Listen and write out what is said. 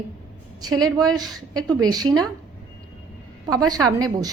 ছেলের বয়স একটু বেশি না? বাবা সামনে বসে।